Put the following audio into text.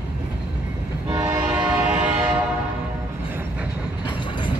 (no speech)